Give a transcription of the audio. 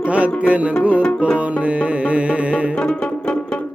থাকেন গোপনে।